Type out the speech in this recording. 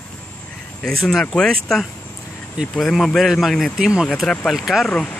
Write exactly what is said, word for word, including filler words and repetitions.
Es una cuesta y podemos ver el magnetismo que atrapa el carro.